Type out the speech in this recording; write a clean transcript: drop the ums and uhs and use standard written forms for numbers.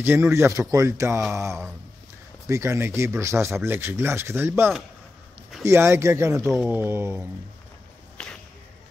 Καινούργια αυτοκόλλητα μπήκαν εκεί μπροστά στα plexiglass κτλ. Η ΑΕΚ έκανε το.